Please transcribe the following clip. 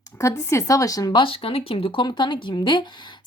Kadisiye Savaşı'nın başkanı kimdi? Komutanı kimdi?